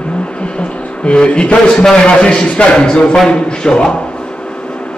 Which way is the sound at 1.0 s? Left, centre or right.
Left.